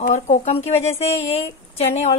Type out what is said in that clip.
और कोकम की वजह से ये चने।